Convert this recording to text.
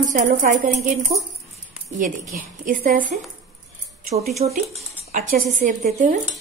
Shallow fry करेंगे इनको। ये देखिए इस तरह से छोटी छोटी अच्छे से शेप देते हुए।